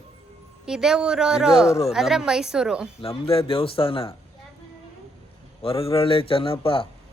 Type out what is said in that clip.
ಇದೇ ಊರವರು. ಇದೇ ಊರು. ಅಂದ್ರೆ ಮೈಸೂರು. ನಮ್ಮದೇ ದೇವಸ್ಥಾನ, ಹೊರಗ್ರಳ್ಳಿ ಚೆನ್ನಪ್ಪ.